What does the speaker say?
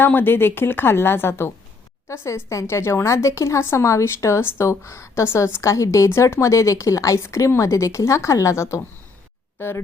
मध्ये देखील खाल्ला जातो. तसेच त्यांच्या जेवणात देखील हा समाविष्ट असतो. तसंच काही डेझर्टमध्ये देखील, आईस्क्रीममध्ये देखील हा खाल्ला जातो. तर.